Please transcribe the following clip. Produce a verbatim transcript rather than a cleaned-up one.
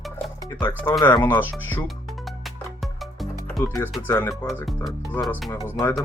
І так, вставляємо наш щуп. Тут є спеціальний пазик. Так, зараз ми його знайдемо.